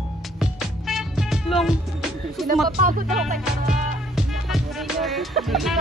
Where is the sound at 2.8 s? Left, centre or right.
Right.